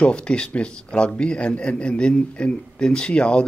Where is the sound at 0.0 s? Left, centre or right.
Centre.